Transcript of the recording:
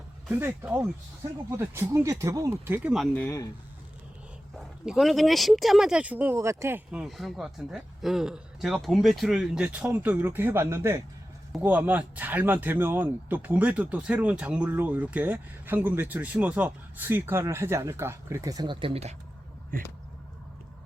근데 어우, 생각보다 죽은 게 대부분 되게 많네. 이거는 그냥 심자마자 죽은 것 같아. 응, 그런 것 같은데. 응. 제가 봄 배추를 이제 처음 또 이렇게 해봤는데, 그거 아마 잘만 되면 또 봄에도 또 새로운 작물로 이렇게 황금 배추를 심어서 수익화를 하지 않을까 그렇게 생각됩니다. 예.